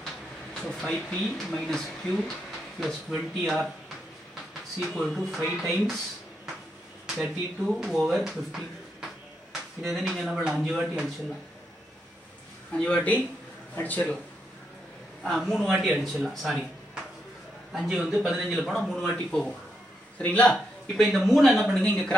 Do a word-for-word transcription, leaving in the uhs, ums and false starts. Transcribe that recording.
So five p minus q plus twenty r is equal to five times thirty two over fifteen. இதை வந்து நீங்கள் என்ன பண்ணலாம், அஞ்சு வாட்டி அடிச்சிடலாம், அஞ்சு வாட்டி அடிச்சிடலாம், ஆ மூணு வாட்டி அடிச்சிடலாம். சாரி, அஞ்சு வந்து பதினஞ்சில் போனால் மூணு வாட்டி போகும். சரிங்களா? இப்போ இந்த மூணு என்ன பண்ணுங்க, இங்கே.